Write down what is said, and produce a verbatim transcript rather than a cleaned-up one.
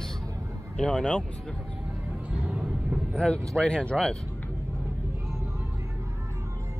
You know, I know. What's the difference? It has, it's right-hand drive.